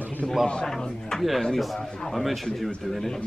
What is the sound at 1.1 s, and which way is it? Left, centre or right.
Speech, centre.